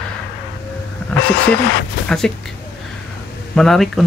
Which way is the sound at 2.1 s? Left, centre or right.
Centre.